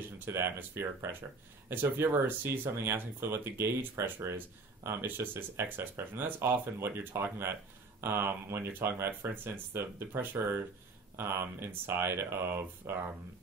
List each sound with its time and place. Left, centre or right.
0.2 s speech: right